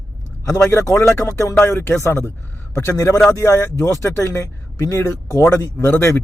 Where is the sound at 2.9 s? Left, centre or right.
Left.